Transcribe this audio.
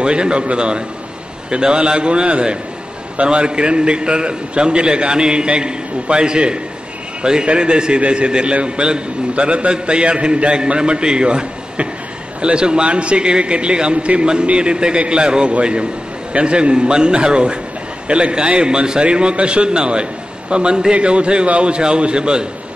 હોય છે ને ડૉક્ટર તમારે, કે દવા લાગુ ના થાય, પણ મારે કિરણ ડૉક્ટર સમજી લે કે આની કંઈક ઉપાય છે, પછી કરી દે સીધે સીધે, એટલે પેલે તરત જ તૈયાર થઈને જાય, મને મટી ગયો. એટલે શું માનસિક એવી કેટલીક આમથી મનની રીતે કેટલા રોગ હોય છે, કેમ છે મનના રોગ, એટલે કાંઈ શરીરમાં કશું જ ના હોય, પણ મનથી એક એવું થયું આવું છે આવું છે બસ.